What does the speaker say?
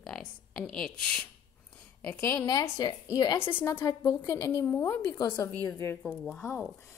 Guys, an itch. Okay, next, your ex is not heartbroken anymore because of you, Virgo. Wow.